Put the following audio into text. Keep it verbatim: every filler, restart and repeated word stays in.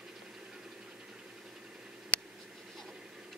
(no speech)